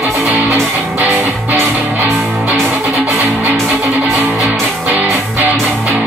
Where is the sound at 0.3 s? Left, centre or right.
Right.